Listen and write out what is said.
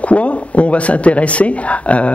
Quoi on va s'intéresser?